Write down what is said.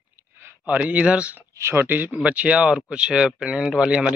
और इधर छोटी बच्चियाँ और कुछ प्रेग्नेंट वाली हमारी।